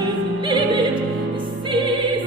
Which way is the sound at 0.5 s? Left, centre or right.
Centre.